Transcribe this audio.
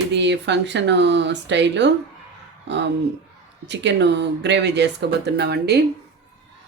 ఇది function style chicken gravy చేసుకోబోతున్నామండి.